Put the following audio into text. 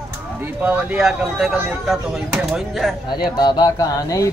दीपावली आ, कम से कम इतना तो होइन जाए। अरे बाबा का आने ही।